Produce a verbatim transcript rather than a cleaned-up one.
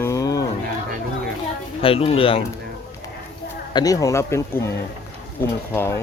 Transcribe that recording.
ม งานไทยรุ่งเรือง ไทยรุ่งเรือง อันนี้ของเราเป็นกลุ่มกลุ่มของ